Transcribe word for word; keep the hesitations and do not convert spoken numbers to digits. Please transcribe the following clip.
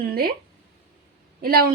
ఉంది. ఇలా.